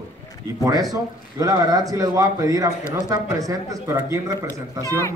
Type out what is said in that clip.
Y por eso, yo la verdad sí les voy a pedir, aunque no están presentes, pero aquí en representación.